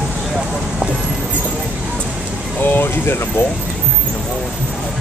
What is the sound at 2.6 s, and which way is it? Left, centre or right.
Speech, left.